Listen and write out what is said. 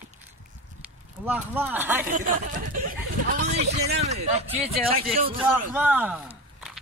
Qulaqlar. Amma iş eləmir. Gecə Qulaqlar.